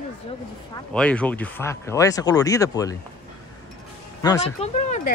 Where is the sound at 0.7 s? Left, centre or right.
Centre.